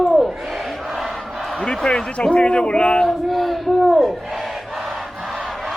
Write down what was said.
우리 편인지 적팀인지 몰라. 통일부.